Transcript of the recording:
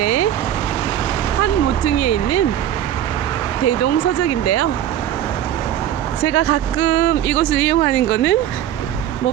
한 모퉁이에 있는 대동서적인데요. 제가 가끔 이곳을 이용하는 거는 뭐